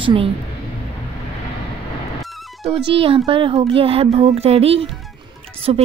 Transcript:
नहीं। तो जी यहाँ पर हो गया है भोग रेडी। सुबह।